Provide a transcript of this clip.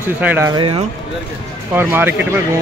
दूसरी साइड आ गए हम और मार्केट में घूम।